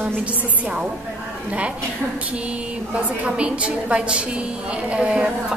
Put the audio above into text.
Mídia social, né? Que basicamente vai te